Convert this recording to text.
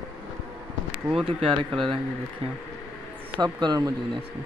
बहुत ही प्यारे कलर हैं, ये देखें आप, सब कलर मौजूद हैं इसमें।